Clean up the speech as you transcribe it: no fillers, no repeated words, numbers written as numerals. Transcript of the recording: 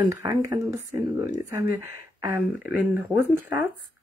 Tragen kann so ein bisschen. So, jetzt haben wir in Rosenquarz.